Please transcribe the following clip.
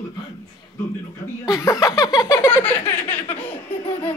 Donde no cabía.